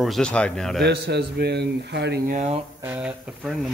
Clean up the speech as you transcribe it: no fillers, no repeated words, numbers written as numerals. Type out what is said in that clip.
Where was this hiding out at? This has been hiding out at a friend of